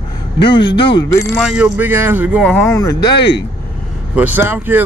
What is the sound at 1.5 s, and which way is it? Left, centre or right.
Speech, centre.